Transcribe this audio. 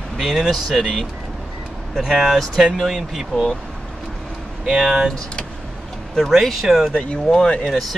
Being in a city that has 10 million people, and the ratio that you want in a